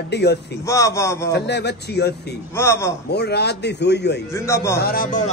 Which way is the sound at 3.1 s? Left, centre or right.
Left.